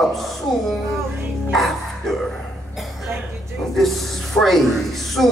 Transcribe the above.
Soon after. This phrase, soon.